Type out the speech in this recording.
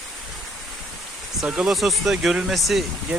Sagalasos'ta görülmesi